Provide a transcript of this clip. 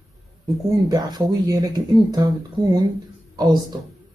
ويكون بعفوية، لكن أنت بتكون قاصده.